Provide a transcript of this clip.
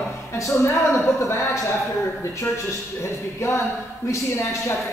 And so now in the book of Acts, after the church has begun, we see in Acts chapter